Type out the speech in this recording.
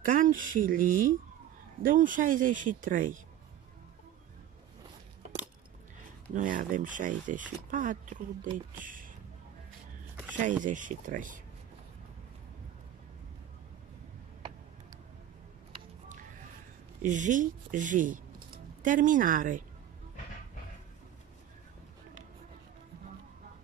Gan și Li dă un 63. Noi avem 64, deci 63. J, J. Terminare.